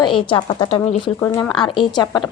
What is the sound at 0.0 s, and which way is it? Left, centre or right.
Speech, left.